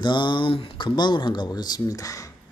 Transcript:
다음 금방으로 한번 가보겠습니다.